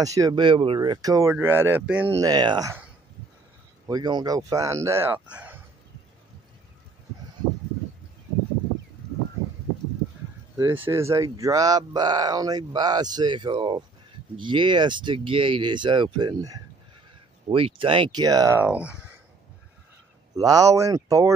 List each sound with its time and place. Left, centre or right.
0.0 s speech: centre
3.8 s speech: centre
10.6 s speech: centre
20.3 s speech: centre